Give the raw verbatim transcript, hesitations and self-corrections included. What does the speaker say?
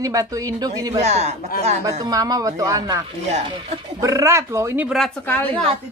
Ini batu induk, ini batu Iya, batu anak. Batu mama, batu Iya, anak. Iya. Berat loh, ini berat sekali loh. Berat.